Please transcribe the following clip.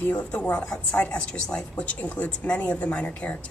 View of the world outside Esther's life, which includes many of the minor characters.